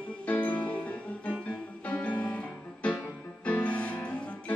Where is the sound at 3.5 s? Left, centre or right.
Left.